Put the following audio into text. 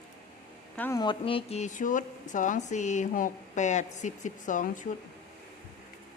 ทั้งหมดมีกี่ชุด 2 4 6 8 10 12 ชุด